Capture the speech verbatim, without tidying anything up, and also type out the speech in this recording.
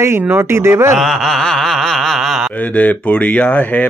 Naughty देवर। दे पुड़िया है।